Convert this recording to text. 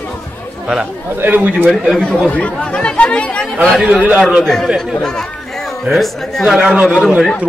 Voilà. Élève uji ngoni, élève uji tokosɗi. Alaa, ɗiɗo arnooɓe. Sukaaɓe arnooɓe, oto ngoni?